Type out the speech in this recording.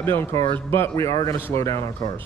Building cars, but we are going to slow down on cars.